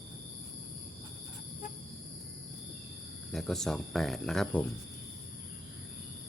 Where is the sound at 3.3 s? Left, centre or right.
Centre.